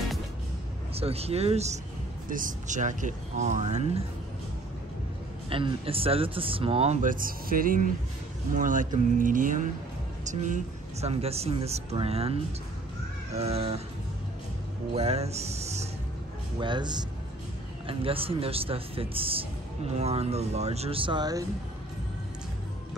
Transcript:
So here's this jacket on, and it says it's a small, but it's fitting more like a medium to me. So I'm guessing this brand, Wez, I'm guessing their stuff fits more on the larger side.